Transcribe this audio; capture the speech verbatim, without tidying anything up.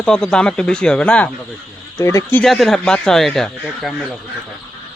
তত দাম একটু বেশি হবে না? দামটা বেশি হয়। তো এটা কি জাতের বাচ্চা হয় এটা? এটা ক্যাম্বেল আছে তোতা।